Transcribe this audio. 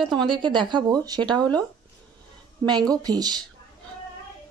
তোমাদেরকে দেখাবো সেটা হলো ম্যাঙ্গো ফিশ।